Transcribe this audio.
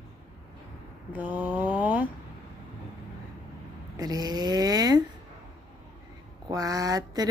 2, 3, 4.